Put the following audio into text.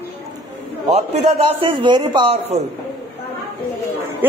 Arpita Das is very powerful.